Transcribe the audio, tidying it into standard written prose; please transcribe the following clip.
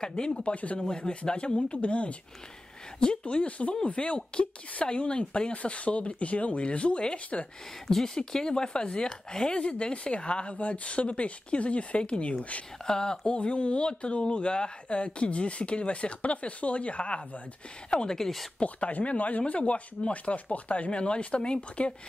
Acadêmico pode fazer numa universidade é muito grande. Dito isso, vamos ver o que saiu na imprensa sobre Jean Wyllys. O Extra disse que ele vai fazer residência em Harvard sobre pesquisa de fake news. Houve um outro lugar que disse que ele vai ser professor de Harvard. É um daqueles portais menores, mas eu gosto de mostrar os portais menores também porque